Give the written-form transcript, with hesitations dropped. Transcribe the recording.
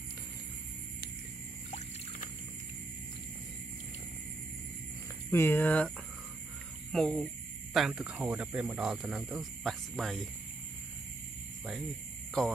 វាមកតាមទឹកហូរដល់ពេលមកដល់ទៅហ្នឹងទៅប៉ះស្បៃស្បៃក។